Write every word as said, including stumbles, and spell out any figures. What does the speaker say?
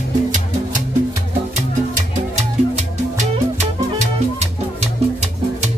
(no speech)